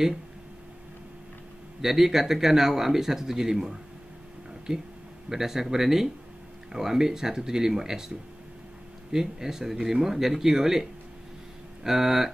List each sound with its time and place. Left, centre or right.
1.8 s speech: centre
5.3 s speech: centre